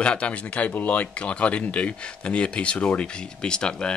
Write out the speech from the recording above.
Without damaging the cable like I didn't do, then the earpiece would already be stuck there.